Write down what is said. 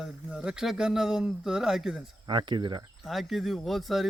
ರಕ್ಷಕ ಅನ್ನೋದೊಂದು ಥರ ಹಾಕಿದ್ದೀನಿ ಸರ್. ಹಾಕಿದ್ದೀರಾ? ಹಾಕಿದ್ವಿ ಹೋದ ಸಾರಿ.